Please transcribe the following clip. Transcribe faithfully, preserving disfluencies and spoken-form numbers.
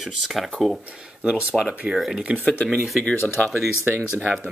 Which is kinda cool. A little spot up here, and you can fit the minifigures on top of these things and have them.